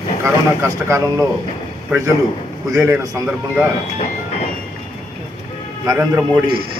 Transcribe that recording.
Corona కష్టకాలంలో ప్రజలు కుదేలైన సందర్భంగా నరేంద్ర మోడీ.